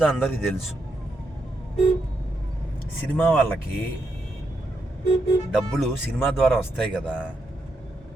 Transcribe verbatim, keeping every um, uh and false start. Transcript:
అందరికీ తెలుసు. సినిమా వాళ్ళకి డబ్బులు సినిమా ద్వారా వస్తాయి కదా.